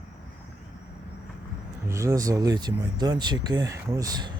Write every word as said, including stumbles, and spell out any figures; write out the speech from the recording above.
Вже залиті майданчики. Ось.